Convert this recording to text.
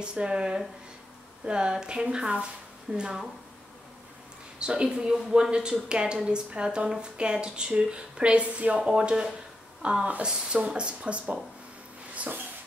It's the 10 half now. So if you want to get this pair, don't forget to place your order as soon as possible. So.